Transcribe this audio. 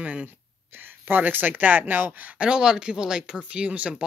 and products like that. Now, I know a lot of people like perfumes and